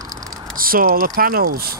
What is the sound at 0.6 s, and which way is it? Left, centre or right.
Speech, right.